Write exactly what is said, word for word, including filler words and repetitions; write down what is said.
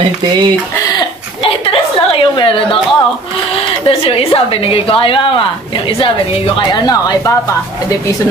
ninety-eight. Eh, tres lang yung meron ako. Tapos yung isa, binigay ko kay mama. Yung isa, binigay ko kay ano, kay papa. E di piso.